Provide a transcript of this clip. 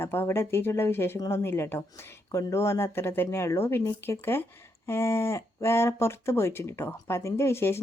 അപ്പോൾ അവിടെ എത്തിയിട്ടുള്ള വിശേഷങ്ങളൊന്നും ഇല്ല കേട്ടോ. കൊണ്ടുപോകുന്ന അത്ര തന്നെ ഉള്ളൂ. പിന്നെ എനിക്കൊക്കെ വേറെ പുറത്ത് പോയിട്ടുണ്ട് കേട്ടോ. അപ്പോൾ അതിന്റെ വിശേഷം.